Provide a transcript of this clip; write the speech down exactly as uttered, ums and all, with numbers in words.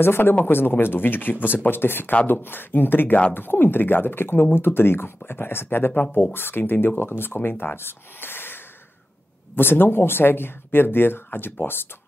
Mas eu falei uma coisa no começo do vídeo que você pode ter ficado intrigado. Como intrigado? É porque comeu muito trigo. É pra, essa piada é para poucos. Quem entendeu, coloca nos comentários. Você não consegue perder adipócito.